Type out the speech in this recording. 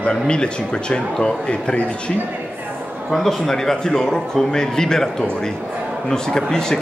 Dal 1513, quando sono arrivati loro come liberatori. Non si capisce.